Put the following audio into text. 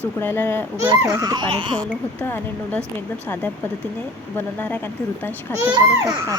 उकडायला ठेवायसाठी पाणी ठेवलं होतं आणि नूडल्स मी एकदम साध्या पद्धतीने बनवणार आहे, कारण की ऋतांश खाते म्हणून त्यात.